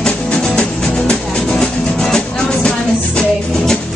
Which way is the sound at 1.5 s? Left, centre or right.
Centre.